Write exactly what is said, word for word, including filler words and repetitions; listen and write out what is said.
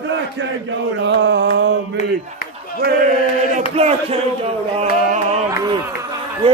Black and gold army. We're the black and gold army.